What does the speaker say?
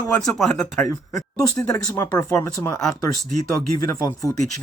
Once Upon a Time. Those din talaga sa mga performance ng mga actors dito given na found footage.